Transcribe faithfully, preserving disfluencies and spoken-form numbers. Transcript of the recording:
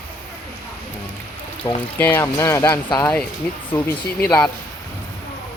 ตรงแก้มหน้าด้านซ้ายมิตซูบิชิมิราจ